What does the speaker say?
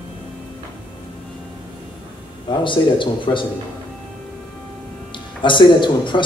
I don't say that to impress anyone. I say that to impress